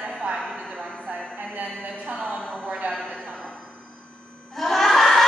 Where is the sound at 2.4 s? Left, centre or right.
Centre.